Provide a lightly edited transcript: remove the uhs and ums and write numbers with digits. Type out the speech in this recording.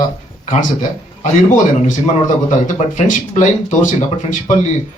ಕಾಣಿಸುತ್ತೆ. ಅದು ಇರ್ಬೋದೇನೋ, ನೀವು ಸಿನಿಮಾ ನೋಡಿದಾಗ ಗೊತ್ತಾಗುತ್ತೆ. But friendship line ತೋರಿಸಿಲ್ಲ. ಬಟ್ ಫ್ರೆಂಡ್ಶಿಪ್ಪಲ್ಲಿ.